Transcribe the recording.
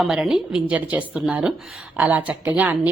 మరణి వింజన చేస్తున్నారు. అలా చక్కగా అన్ని.